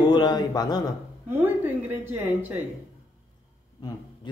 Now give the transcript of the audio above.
E banana? Muito ingrediente aí.